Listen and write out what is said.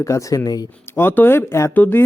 কাছে নেই। অতএব এতদিন।